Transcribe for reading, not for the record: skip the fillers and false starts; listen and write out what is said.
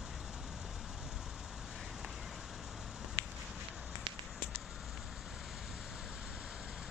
(no speech)